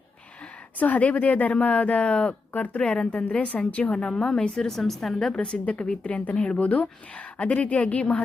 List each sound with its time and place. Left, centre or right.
0.8 s a woman's voice: left; by 5.3 s centre
5.6 s a woman's voice: left